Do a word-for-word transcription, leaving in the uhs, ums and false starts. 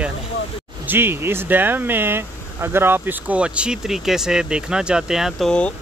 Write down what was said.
जी। इस डैम में अगर आप इसको अच्छी तरीके से देखना चाहते हैं तो।